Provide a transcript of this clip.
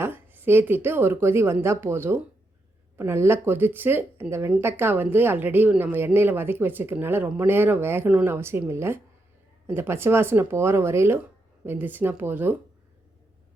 சேர்த்திட்டு ஒரு கொதி வந்தால் போதும். இப்போ நல்லா கொதித்து அந்த வெண்டைக்காய் வந்து ஆல்ரெடி நம்ம எண்ணெயில் வதக்கி வச்சுக்கிறனால ரொம்ப நேரம் வேகணும்னு அவசியம் இல்லை. அந்த பச்சை வாசனை போகிற வரையிலும் வெந்துச்சுன்னா போதும்.